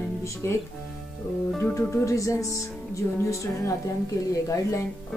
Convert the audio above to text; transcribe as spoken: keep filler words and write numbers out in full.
Bishkek. तो due to two reasons, जो new student आते हैं उनके लिए गाइडलाइन।